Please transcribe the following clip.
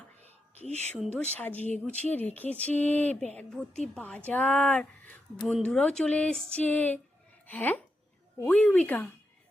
কি সুন্দর সাজিয়ে গুছিয়ে রেখেছে, ব্যাগ ভর্তি বাজার, বন্ধুরাও চলে এসছে। হ্যাঁ, ওই ইউবিকা।